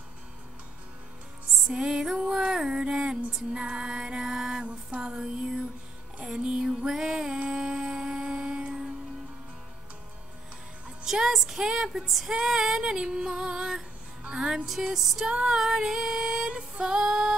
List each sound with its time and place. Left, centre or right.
1.7 s music: centre
11.1 s music: centre
14.7 s music: centre
15.2 s female singing: centre